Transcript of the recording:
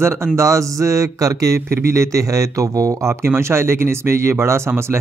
नज़रअंदाज करके फिर भी लेते हैं तो वो आपकी मंशा है, लेकिन इसमें ये बड़ा सा मसला।